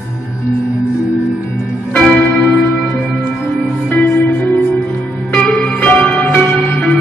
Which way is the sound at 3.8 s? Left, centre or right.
Left.